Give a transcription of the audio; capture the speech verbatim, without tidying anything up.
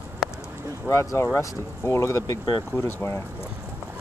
Rod's all rusty. Oh, look at the big barracudas going after it.